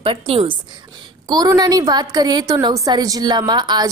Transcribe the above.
News. કોરોનાની વાત કરીએ તો નવસારી જિલ્લામાં આજ